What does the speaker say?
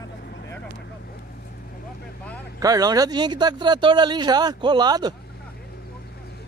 Carlão já tinha que estar com o trator ali já, colado.